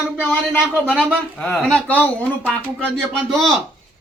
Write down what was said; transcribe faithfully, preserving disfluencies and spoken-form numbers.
રૂપિયા વાળી નાખો, બરાબર? હા. અને કહું, ઓનું પાકું કરી દે, પણ જો.